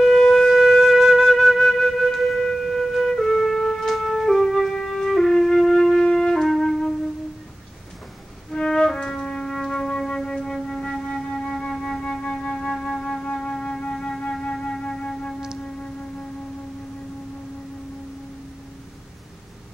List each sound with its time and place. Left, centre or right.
0.0 s wind instrument: centre
8.5 s music: centre